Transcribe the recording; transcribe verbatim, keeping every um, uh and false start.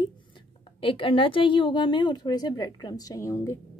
एक अंडा चाहिए होगा हमें और थोड़े से ब्रेड क्रम्स चाहिए होंगे।